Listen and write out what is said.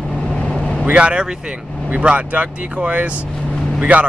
We got everything. We brought duck decoys. We got